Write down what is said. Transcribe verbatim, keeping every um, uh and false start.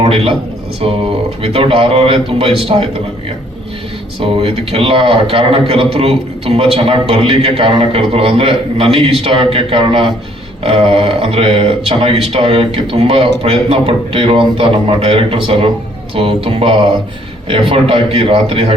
ನೋಡಿಲ್ಲ. So without R R ತುಂಬ ಇಷ್ಟ ಆಯಿತು ನನಗೆ. ಸೊ ಇದಕ್ಕೆಲ್ಲ ಕಾರಣಕರ್ತರು, ತುಂಬ ಚೆನ್ನಾಗಿ ಬರಲಿಕ್ಕೆ ಕಾರಣಕರ್ತರು, ಅಂದರೆ ನನಗೆ ಇಷ್ಟ ಆಗೋಕ್ಕೆ ಕಾರಣ, ಆ, ಅಂದ್ರೆ ಚೆನ್ನಾಗಿ ಇಷ್ಟ ಆಗೋಕ್ಕೆ ತುಂಬ ಪ್ರಯತ್ನ ಪಟ್ಟಿರುವಂಥ ನಮ್ಮ director sir. So ತುಂಬ ಎಫರ್ಟ್ ಹಾಕಿ ರಾತ್ರಿ.